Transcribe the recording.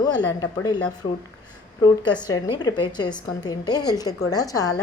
అలాంటప్పుడు ఇలా fruit కస్టర్డ్ని prepare చేసుకొని తింటే హెల్త్ కూడా చాలా.